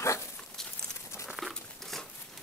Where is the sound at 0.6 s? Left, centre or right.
Centre.